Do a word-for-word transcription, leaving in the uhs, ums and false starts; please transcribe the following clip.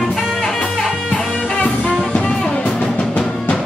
(no speech)